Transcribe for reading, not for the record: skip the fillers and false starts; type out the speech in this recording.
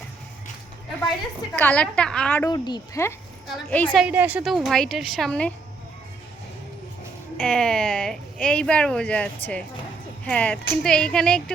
বাইরে এসছে। কালারটা আরও ডিপ। হ্যাঁ, এই সাইডে আসে তো, হোয়াইটের সামনে। হ্যাঁ, এইবার বোঝা যাচ্ছে। হ্যাঁ, কিন্তু এইখানে একটু।